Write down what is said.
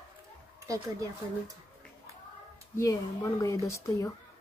क्या कर दिया आपने? ये बन गई दोस्तों यो।